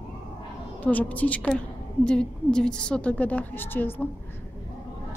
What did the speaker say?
Тоже птичка в 900-х годах исчезла.